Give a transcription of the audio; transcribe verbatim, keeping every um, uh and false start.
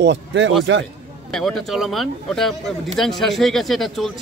ওটা হ্যাঁ, ওটা চলমান, ওটা ডিজাইন শেষ হয়ে গেছে, এটা চলছে।